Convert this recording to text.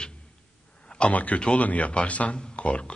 Ama kötü olanı yaparsan kork.